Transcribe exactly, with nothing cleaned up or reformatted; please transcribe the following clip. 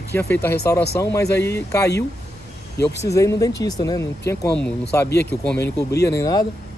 Tinha feito a restauração, mas aí caiu e eu precisei ir no dentista, né? Não tinha como, não sabia que o convênio cobria nem nada.